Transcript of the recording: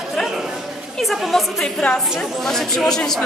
I za pomocą tej prasy właśnie przyłożyliśmy.